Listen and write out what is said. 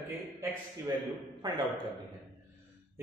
के x की value find out करनी है।